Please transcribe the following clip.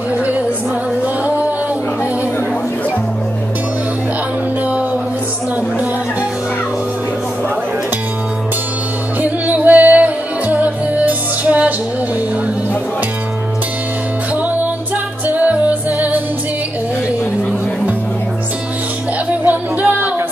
Is my love, and I know it's not enough. In the wake of this tragedy, call on doctors and deities. Everyone knows.